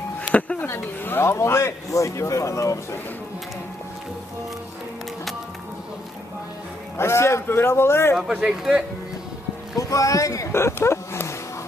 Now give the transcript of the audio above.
Kan jeg begynne nå? Ja, Molly! Ikke før den er over streken. Det er kjempebra, Molly! Vær forsiktig. 2 poeng!